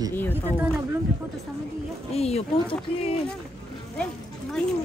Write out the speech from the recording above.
Iyo, kita tahu na belum pi foto sama dia. Iyo, foto ki.